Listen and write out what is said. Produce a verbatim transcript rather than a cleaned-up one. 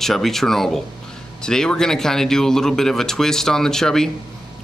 Chubby Chernobyl. Today we're going to kind of do a little bit of a twist on the Chubby.